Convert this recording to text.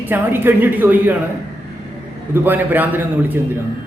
ചാടിക്കഴിഞ്ഞിട്ട് ചോദിക്കുകയാണ്, ഉതുപ്പാനെ ഭ്രാന്തനെന്ന് വിളിച്ചെന്തിനാണ്?